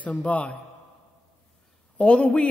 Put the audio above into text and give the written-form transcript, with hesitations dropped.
Them by. Although we